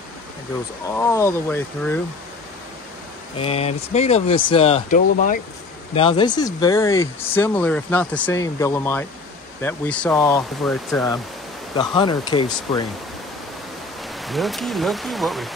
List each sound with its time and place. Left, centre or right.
0.9 s speech: centre
3.3 s speech: left
5.9 s speech: left; by 11.1 s centre
11.7 s speech: centre
14.2 s speech: centre